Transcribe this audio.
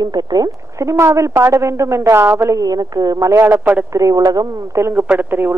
பெற்றேன். சினிமாவில் பாட வேண்டும் என்ற ஆவலை எனக்கு மலையாள படத்திரை உலகம், தெலுங்கு படத்திரை.